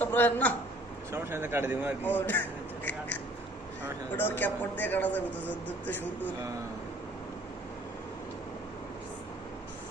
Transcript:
রাখেন না। সমস্যা নেই, কাটে দিব আর কি। ও, সমস্যা নেই। ওটা ক্যাপট দিয়ে কাটা যাবে তো, যদ্দূর সুন্দর। হ্যাঁ।